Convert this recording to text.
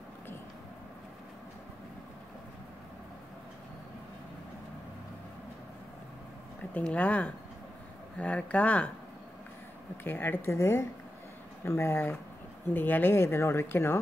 Okay, பார்த்தீங்களா, நல்லா இருக்கா? ஓகே, அடுத்தது நம்ம இந்த இலையை இதில் வைக்கணும்.